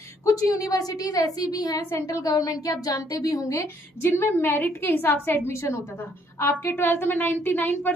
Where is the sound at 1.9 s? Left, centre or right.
Left.